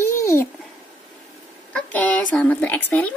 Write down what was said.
Oke, selamat bereksperimen.